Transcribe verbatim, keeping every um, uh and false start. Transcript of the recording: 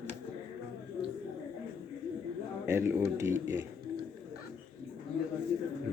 L O D A.